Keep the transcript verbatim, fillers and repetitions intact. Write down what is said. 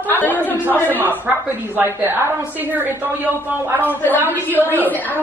Why are you tossing my properties like that? I don't sit here and throw your phone. I don't. Cause I don't give you a reason. I don't.